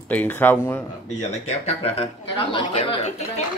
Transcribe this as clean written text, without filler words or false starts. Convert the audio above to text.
Tiền không á. Bây giờ lấy kéo cắt ra ha. Lấy Cái đó ngon lắm á. kéo ra.